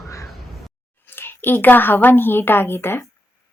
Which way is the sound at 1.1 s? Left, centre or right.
Left.